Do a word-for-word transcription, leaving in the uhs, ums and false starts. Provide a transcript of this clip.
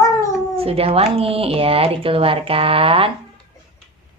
Sudah wangi ya, dikeluarkan.